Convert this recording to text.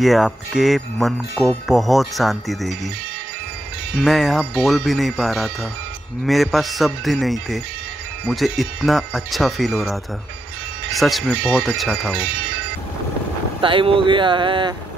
ये आपके मन को बहुत शांति देगी। मैं यहाँ बोल भी नहीं पा रहा था, मेरे पास शब्द ही नहीं थे, मुझे इतना अच्छा फील हो रहा था, सच में बहुत अच्छा था वो। टाइम हो गया है।